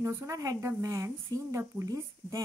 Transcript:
No sooner had the man seen the police.